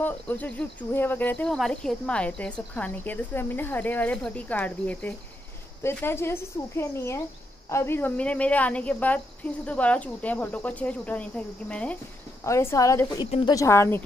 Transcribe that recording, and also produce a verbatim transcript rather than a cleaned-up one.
वो जो जो चूहे वगैरह थे वो हमारे खेत में आए थे सब खाने के, तो इसलिए मम्मी ने हरे वाले भट्टी काट दिए थे, तो इतने अच्छे से सूखे नहीं है। अभी मम्मी ने मेरे आने के बाद फिर से दोबारा चूटे हैं भट्टों को, अच्छे से चूटा नहीं था क्योंकि मैंने। और ये सारा देखो इतने तो झाड़ निकले।